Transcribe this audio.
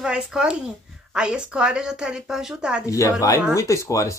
Vai a escorinha. Aí a escória já tá ali pra ajudar. E vai muita escória.